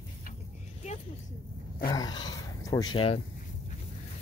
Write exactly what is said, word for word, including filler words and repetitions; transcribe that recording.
Ah, poor Shad.